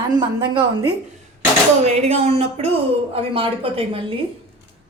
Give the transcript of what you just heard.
మందంగా ఉంది, సో వేడిగా ఉన్నప్పుడు అవి మాడిపోతాయి మళ్ళీ.